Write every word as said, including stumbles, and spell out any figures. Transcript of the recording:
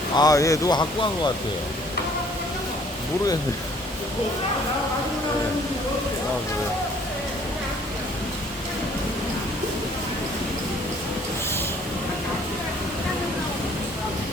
아, 예, 누가 갖고 간 것 같아요. 모르겠네요. 예. 아, 그래요.